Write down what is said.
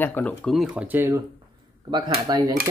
Còn độ cứng thì khỏi chê luôn. Các bác hạ tay đánh.